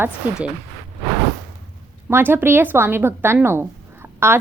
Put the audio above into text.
की जय. माझ्या प्रिय स्वामी भक्तांनो, आज.